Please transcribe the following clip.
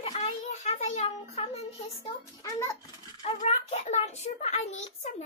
I have a uncommon pistol and look, a rocket launcher, but I need some.